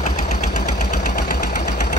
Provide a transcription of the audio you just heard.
(no speech)